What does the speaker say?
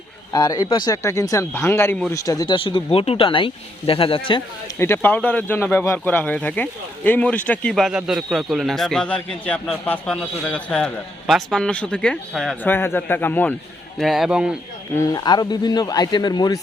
আর এই পাশে একটা কিনছেন ভাঙ্গারি মরিচটা, যেটা শুধু বটুটা নাই দেখা যাচ্ছে, এটা পাউডারের জন্য ব্যবহার করা হয়ে থাকে। এই মরিচটা কি বাজার দরে ক্রয় করলেন আজকে? বাজার কিনছি আপনার 5500 টাকা 6000। 5500 থেকে 6000। 6000 টাকা মন। এবং আরও বিভিন্ন আইটেমের মরিচ।